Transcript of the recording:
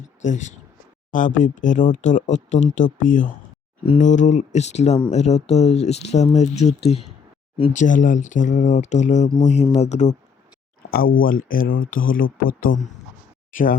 হাবিব এর অর্থ অত্যন্ত প্রিয়। নুরুল ইসলাম এর অর্থ ইসলামের জ্যোতি। জালাল, জালালের অর্থ হলো মহিমা গ্রুপ। আউয়াল এর অর্থ হলো প্রথম। শাহ।